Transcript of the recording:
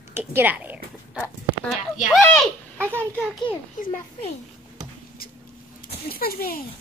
Get out of here. Yeah. Wait! I gotta go get him. He's my friend. SpongeBob.